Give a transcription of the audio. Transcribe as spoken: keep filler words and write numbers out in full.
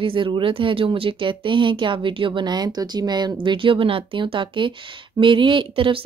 ज़रूरत है, जो मुझे कहते हैं कि आप वीडियो बनाएं, तो जी मैं वीडियो बनाती हूँ ताकि मेरी तरफ से।